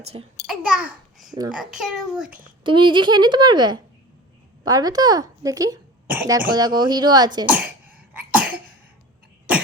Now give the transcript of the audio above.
না। তুমি নিজে খেয়ে নিতে পারবে? পারবে তো? দেখি, দেখো দেখো, হিরো আছে।